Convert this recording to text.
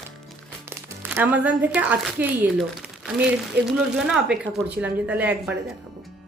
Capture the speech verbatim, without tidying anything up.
Amazon থেকে আজকেই এলো। আমি এগুলোর জন্য অপেক্ষা করছিলাম যে তাহলে একবারে দেখাবো।